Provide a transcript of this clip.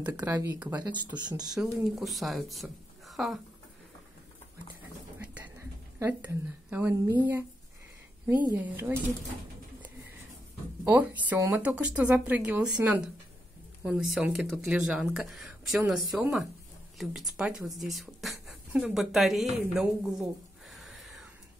До крови. Говорят, что шиншиллы не кусаются. Ха! Вот она, вот она, вот она. А вон Мия. Мия и Рози. О, Сёма только что запрыгивал. Семен. Вон у Семки тут лежанка. Вообще у нас Сёма любит спать вот здесь вот на батарее, на углу.